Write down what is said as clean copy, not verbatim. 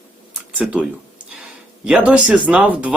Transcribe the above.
Цитую. «Я досі знав два